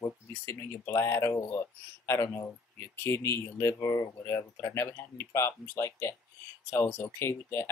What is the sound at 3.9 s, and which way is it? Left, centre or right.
Speech, left.